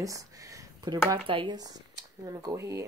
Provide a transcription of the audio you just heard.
Put it right there. I'm gonna go ahead.